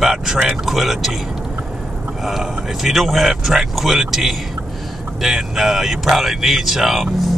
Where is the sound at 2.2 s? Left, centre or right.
Centre.